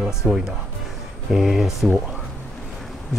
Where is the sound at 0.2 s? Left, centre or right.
Centre.